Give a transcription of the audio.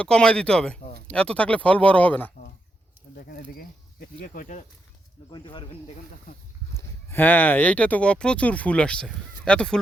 কমাই দিতে হবে, এত থাকলে ফল বড় হবে না। দেখেন এদিকে এদিকে কয়টা গুনতে পারবেন দেখেন তো। হ্যাঁ, এইটা তো প্রচুর ফুল আসছে, এত ফুল।